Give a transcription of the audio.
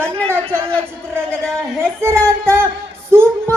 ಕನ್ನಡ ಚಲನಚಿತ್ರರಂಗದ ಹೆಸರಾಂತ ಸೂಪರ್.